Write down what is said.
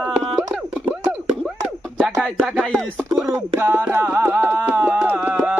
জায়গায় জায়গায় স্ক্রুপ গারা।